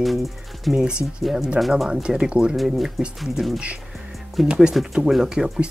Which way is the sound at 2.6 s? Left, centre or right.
Centre.